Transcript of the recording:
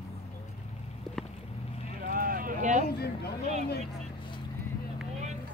Don't lose him. Don't lose him.